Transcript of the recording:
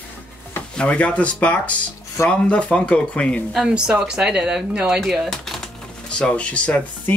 Now we got this box from the Funko Queen. I'm so excited. I have no idea. So she said